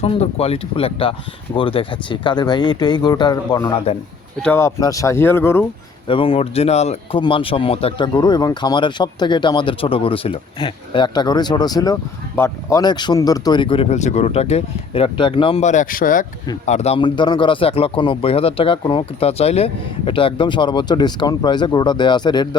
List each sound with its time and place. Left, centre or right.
0.0 s speech: left; by 5.6 s centre
6.1 s speech: left